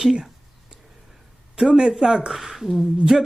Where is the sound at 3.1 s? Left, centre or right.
Centre.